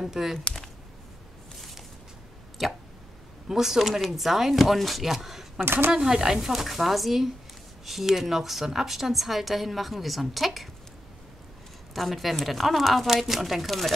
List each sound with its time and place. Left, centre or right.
0.0 s speech: centre
1.6 s a sound: centre
2.6 s a woman's voice: centre
5.6 s speech: right
5.9 s a woman's voice: centre
11.9 s a woman's voice: centre